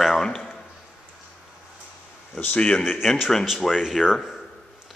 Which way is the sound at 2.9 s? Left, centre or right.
Centre.